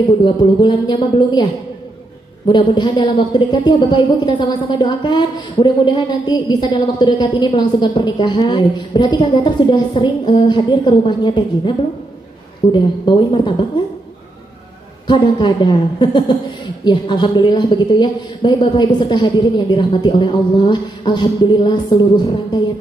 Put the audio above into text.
2020 bulannya mah belum ya? Mudah-mudahan dalam waktu dekat ya Bapak Ibu, kita sama-sama doakan. Mudah-mudahan nanti bisa dalam waktu dekat ini melangsungkan pernikahan. Berarti Kang Gatar sudah sering hadir ke rumahnya Teh Gina belum? Udah bawain martabak nggak? Kadang-kadang. Ya, alhamdulillah begitu ya. Baik Bapak Ibu serta hadirin yang dirahmati oleh Allah, alhamdulillah seluruh rangkaian.